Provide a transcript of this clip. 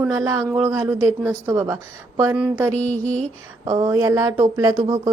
कुणाला आंघोळ घालू देत नसतो बाबा, पण तरीही याला टोपल्यात उभं.